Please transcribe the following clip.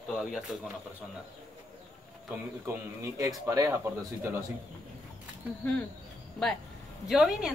Todavía estoy con la persona, con mi expareja, por decírtelo así. Bueno, yo vine.